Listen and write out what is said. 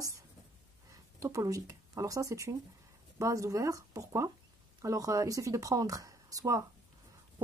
Topologique. Alors ça, c'est une base d'ouvert. Pourquoi? Alors, il suffit de prendre soit